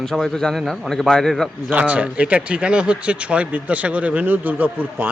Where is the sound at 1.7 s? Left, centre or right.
Right.